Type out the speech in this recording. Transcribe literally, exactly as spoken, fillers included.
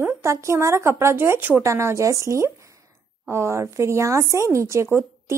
ताकि हमारा कपड़ा जो है छोटा ना हो जाए स्लीव। और फिर यहाँ से नीचे को।